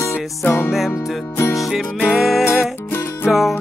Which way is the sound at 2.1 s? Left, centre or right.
Centre.